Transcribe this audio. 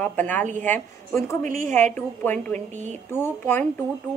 बना ली है। उनको मिली है 2.22।